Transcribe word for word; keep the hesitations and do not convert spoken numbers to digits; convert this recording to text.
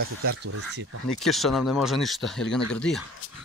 Kakvu kartu rascijepa. Ni kiša nam ne može ništa, jel ga nagrdio?